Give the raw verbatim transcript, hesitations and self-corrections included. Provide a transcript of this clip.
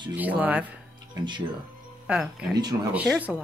She's She's alive, and Cher. Oh, okay. And each of them have a Cher's alive.